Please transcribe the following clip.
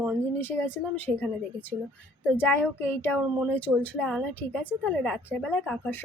মন জিনিসে গেছিলাম সেখানে দেখেছিলো। তো যাই হোক, এইটা ওর মনে চলছিলো। আনা ঠিক আছে, তাহলে রাত্রেবেলা কাকার।